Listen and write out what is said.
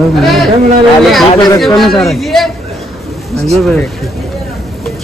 क्या बना रहे हैं? सारा।